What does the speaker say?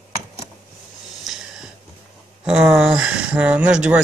Наш девайс.